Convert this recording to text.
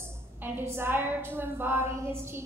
And desire to embody his teachings.